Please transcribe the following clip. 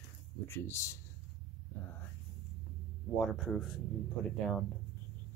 which is waterproof. You put it down.